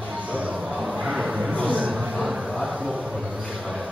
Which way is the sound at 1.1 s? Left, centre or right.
Centre.